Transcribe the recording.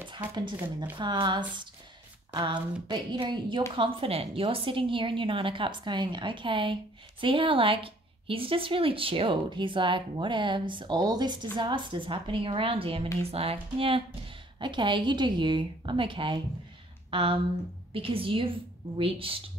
Happened to them in the past. But, you know, you're confident. You're sitting here in your Nine of Cups going, okay. See how, like, he's just really chilled. He's like, whatevs, all this disaster's happening around him. And he's like, yeah, okay, you do you. I'm okay. Because you've reached